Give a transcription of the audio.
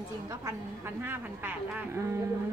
ริงๆก็1,500 1,800ได้ อืม